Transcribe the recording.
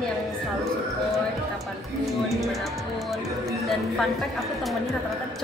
Yang selalu support kapanpun, dimanapun. Dan fun fact, aku temennya rata-rata.